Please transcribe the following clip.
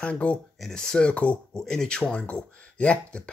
Rectangle, in a circle, or in a triangle. Yeah,